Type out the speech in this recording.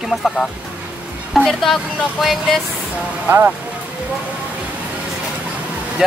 きましたか？ Tirto Agung no Koen desu. ああ。じゃ。